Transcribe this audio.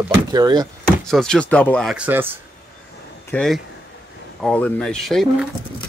The bunk area. So it's just double access. Okay, all in nice shape.